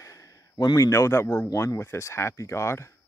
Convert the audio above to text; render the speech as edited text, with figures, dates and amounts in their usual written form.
When we know that we're one with this happy God,